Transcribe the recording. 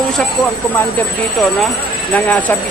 Usap ko ang commander dito, no, ng Sub